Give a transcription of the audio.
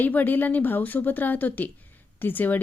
आई, वडील आणि भाऊसोबत राहत होती. तिचे वडील.